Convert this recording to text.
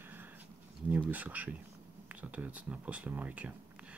Не высохший, соответственно, после мойки.